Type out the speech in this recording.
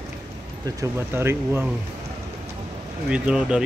Kita coba tarik uang withdraw dari.